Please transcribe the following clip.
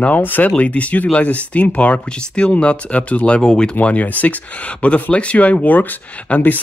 Now, sadly, this utilizes Theme Park, which is still not up to the level with One UI 6, but the FlexUI works, and